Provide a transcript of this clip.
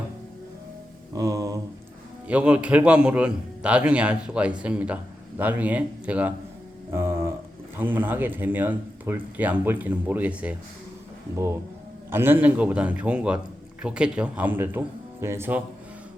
이걸 결과물은 나중에 알 수가 있습니다. 나중에 제가 방문하게 되면 볼지 안 볼지는 모르겠어요. 뭐 안 넣는 것보다는 좋겠죠, 아무래도. 그래서.